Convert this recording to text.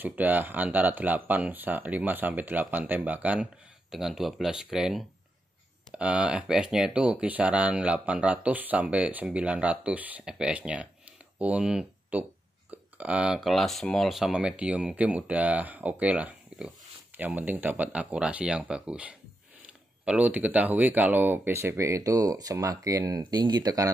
Sudah antara 5 sampai 8 tembakan dengan 12 grain. FPS-nya itu kisaran 800 sampai 900 FPS-nya. Untuk kelas small sama medium game udah oke lah gitu. Yang penting dapat akurasi yang bagus. Perlu diketahui kalau PCP itu semakin tinggi tekanan.